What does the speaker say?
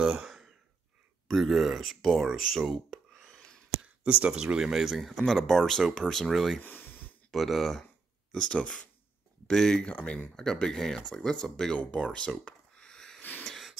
Big ass bar of soap. This stuff is really amazing. I'm not a bar soap person really, but this stuff big. I mean, I got big hands. Like, that's a big old bar of soap.